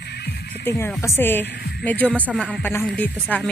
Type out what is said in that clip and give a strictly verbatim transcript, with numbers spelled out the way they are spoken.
So, tingnan mo, kasi medyo masama ang panahon dito sa amin.